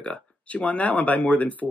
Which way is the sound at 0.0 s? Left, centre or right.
Left.